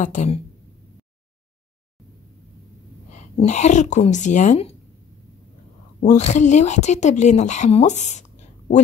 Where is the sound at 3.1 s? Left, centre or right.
Left.